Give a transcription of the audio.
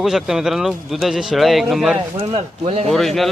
बघू शकता मित्रांनो, दुधाच्या शेळ्या एक नंबर ओरिजिनल.